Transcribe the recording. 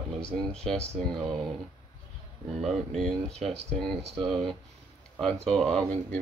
Was interesting or remotely interesting, so I thought I would give